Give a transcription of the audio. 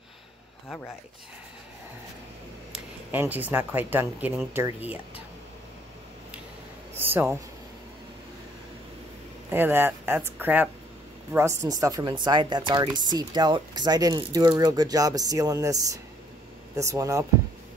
All right. And she's not quite done getting dirty yet. So, look at that. That's crap rust and stuff from inside that's already seeped out because I didn't do a real good job of sealing this one up.